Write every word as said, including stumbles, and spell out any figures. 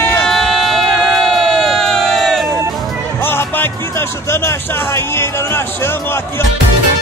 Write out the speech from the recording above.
Ó, o rapaz aqui tá ajudando a achar a rainha, ainda não achamos, ó, aqui, ó.